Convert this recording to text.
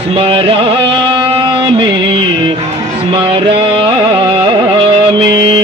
స్మరామి స్మరామి.